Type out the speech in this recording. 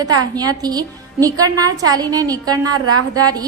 જતા અહીંયાથી નીકળનાર, ચાલીને નીકળનાર રાહદારી.